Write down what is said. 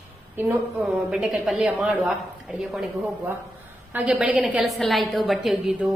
ಇನ್ನು ಬೆಂಡೆಕಾಯಿ ಪಲ್ಯ ಮಾಡುವ, ಅಡಿಗೆ ಕೋಣೆಗೆ ಹೋಗುವ. ಹಾಗೆ ಬೆಳಗಿನ ಕೆಲಸ ಎಲ್ಲ ಆಯ್ತು, ಬಟ್ಟೆ ಒಗೆಯುದು.